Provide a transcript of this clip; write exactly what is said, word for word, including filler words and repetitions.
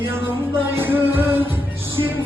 Yanımdaydı. Şimdi.